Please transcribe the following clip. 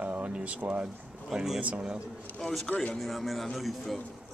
On your squad playing against someone else? Oh, it's great. I mean, I know he felt.